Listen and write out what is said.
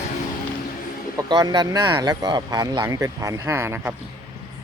อุปกรณ์ด้านหน้าแล้วก็ผานหลังเป็นผาน5นะครับ